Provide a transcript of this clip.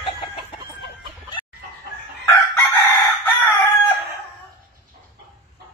(no speech)